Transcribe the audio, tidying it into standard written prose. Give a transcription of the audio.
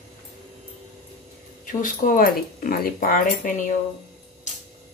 చూసుకోవాలి మళ్ళీ పాడైపోయినాయో.